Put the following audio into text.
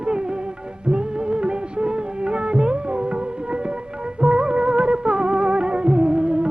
নিমেষে আনে মোর পরাণে।